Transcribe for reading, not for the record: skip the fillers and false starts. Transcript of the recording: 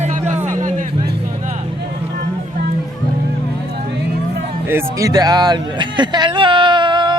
Jest idealnie. Hello!